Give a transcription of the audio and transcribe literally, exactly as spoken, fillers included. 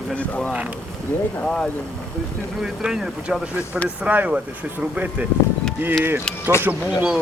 Вже непогано. А прийшли другі тренери, почали щось перестраювати, щось робити. І то, що було.